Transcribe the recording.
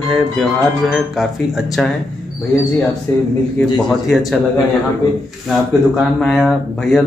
है व्यवहार जो है काफ़ी अच्छा है। भैया जी आपसे मिलके बहुत ही अच्छा लगा। यहाँ पे मैं आपके दुकान में आया, भैया।